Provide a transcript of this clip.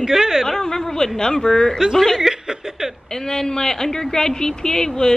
Good. I don't remember what number. That's pretty good. And then my undergrad GPA was